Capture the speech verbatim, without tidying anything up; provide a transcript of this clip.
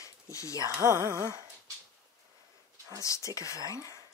Ja, hartstikke fijn.